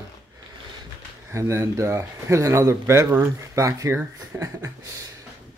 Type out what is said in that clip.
And then there's another bedroom back here.